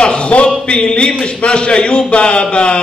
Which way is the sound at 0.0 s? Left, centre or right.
Left.